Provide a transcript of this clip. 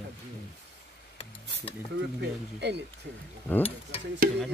To repent anything. Huh?